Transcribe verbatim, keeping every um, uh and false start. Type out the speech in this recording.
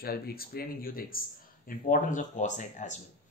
I'll be explaining you the importance of cosec as well.